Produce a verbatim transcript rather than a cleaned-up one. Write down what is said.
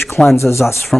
Cleanses us from